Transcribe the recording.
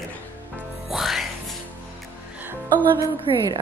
What? 11th grade.